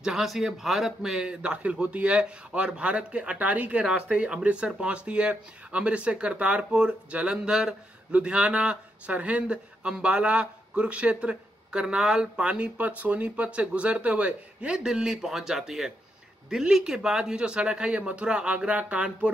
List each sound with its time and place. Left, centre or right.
0.0 s speech: centre; by 19.3 s right